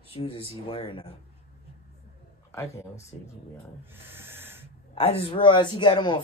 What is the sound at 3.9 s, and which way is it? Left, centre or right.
Owl, centre.